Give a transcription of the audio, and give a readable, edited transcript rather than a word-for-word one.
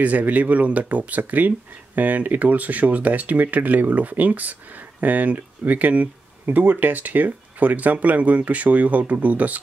Is available on the top screen, and it also shows the estimated level of inks, and we can do a test here. For example, I'm going to show you how to do the